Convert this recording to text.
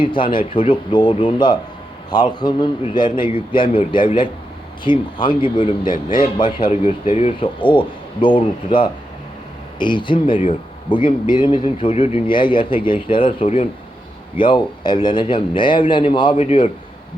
Bir tane çocuk doğduğunda halkının üzerine yüklemiyor. Devlet kim hangi bölümde ne başarı gösteriyorsa o doğrultuda eğitim veriyor. Bugün birimizin çocuğu dünyaya gelse gençlere soruyorsun. Ya evleneceğim. Ne evlenim abi diyor.